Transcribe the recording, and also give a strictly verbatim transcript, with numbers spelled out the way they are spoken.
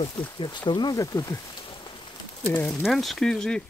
Тут текстов много, тут и армянский язык.